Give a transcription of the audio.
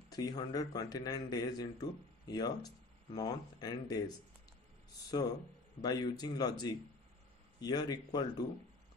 329 days into years, months and days. So by using logic, year equal to